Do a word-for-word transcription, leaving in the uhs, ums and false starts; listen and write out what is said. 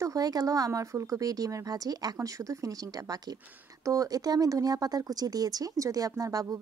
তো হয়ে গেল আমার ফুলকপি ডিমের ভাজি, এখন শুধু ফিনিশিংটা বাকি। তো এতে আমি ধনিয়া পাতার কুচি দিয়েছি। যদি আপনার বাবু